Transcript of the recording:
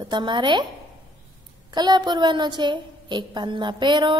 તો તમારે કલર પૂરવાનો છે. એક પાનમાં પેરોટ.